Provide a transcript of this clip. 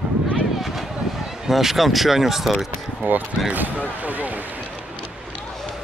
Znaš kam ću ja nju staviti? Ovak negdje.